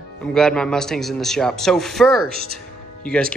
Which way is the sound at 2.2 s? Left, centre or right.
Right.